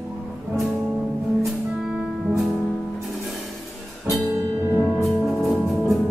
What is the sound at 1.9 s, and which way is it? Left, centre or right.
Music, centre.